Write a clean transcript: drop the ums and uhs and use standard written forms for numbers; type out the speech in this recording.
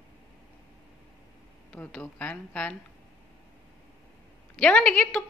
Tuh, tuh kan. Jangan digitu.